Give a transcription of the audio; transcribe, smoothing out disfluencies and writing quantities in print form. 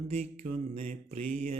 വന്ദിക്കുന്നേ പ്രിയ.